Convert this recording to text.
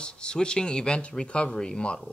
Switching Event Recovery Model.